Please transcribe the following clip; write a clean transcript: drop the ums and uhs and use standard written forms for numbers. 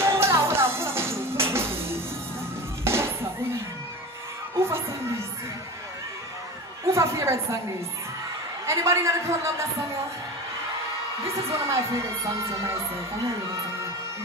Hold on, hold on, hold on. Yes, sir, hold on. Who for song this? Who for favorite song this? Anybody in the crowd love that song? Yeah? This is one of my favorite songs for myself. I'm not really song.